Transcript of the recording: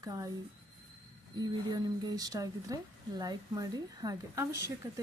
ಕಾಯಿ. ಈ ವಿಡಿಯೋ ನಿಮಗೆ ಇಷ್ಟ ಆಗಿದ್ರೆ ಲೈಕ್ ಮಾಡಿ, ಹಾಗೆ ಅವಶ್ಯಕತೆ.